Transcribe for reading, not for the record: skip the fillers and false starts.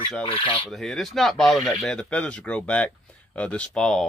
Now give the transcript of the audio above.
Out of the top of the head. It's not bothering that bad. The feathers will grow back this fall.